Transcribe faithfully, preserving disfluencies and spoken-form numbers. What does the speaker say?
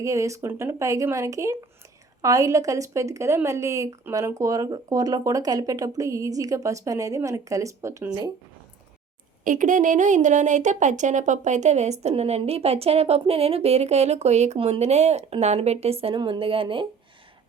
వేసుకుంటాను. పైగా మనకి ఆయిల్లో కలిసిపోయింది కదా, మళ్ళీ మనం కూర కూరలో కూడా కలిపేటప్పుడు ఈజీగా పసుపు అనేది మనకి కలిసిపోతుంది. ఇక్కడ నేను ఇందులోనైతే పచ్చెనపప్పు అయితే వేస్తున్నానండి. ఈ పచ్చెనపప్పుని నేను బీరకాయలు కొయ్యక ముందునే నానబెట్టేసాను ముందుగానే.